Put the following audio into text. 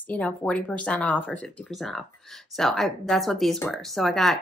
you know, 40% off or 50% off. So that's what these were. So I got